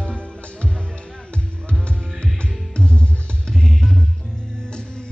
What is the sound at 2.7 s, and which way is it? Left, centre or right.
Music, left.